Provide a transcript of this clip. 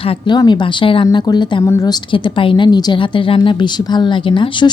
থাকলেও আমি বাসায় রান্না করলে তেমন রোস্ট খেতে পারি না, নিজের হাতের রান্না বেশি ভালো লাগে না।